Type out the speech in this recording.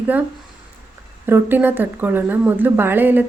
ಈಗ ರೊಟ್ಟಿನ ತಟ್ಕೊಳ್ಳೋಣ. ಮೊದಲು ಬಾಳೆ ಎಲೆ.